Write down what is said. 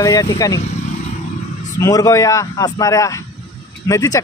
या ठिकाणी मोरगाव या असणाऱ्या नदीच्या.